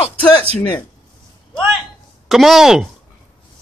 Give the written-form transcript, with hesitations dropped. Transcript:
Don't touch me. What? Come on.